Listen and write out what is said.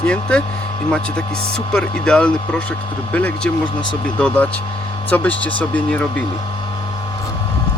I macie taki super idealny proszek, który byle gdzie można sobie dodać, co byście sobie nie robili.